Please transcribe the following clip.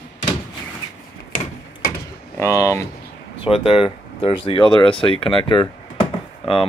So right there, there's the other SAE connector.